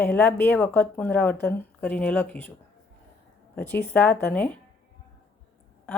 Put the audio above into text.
પહેલાં બે વખત પુનરાવર્તન કરીને લખીશું, પછી 7 અને.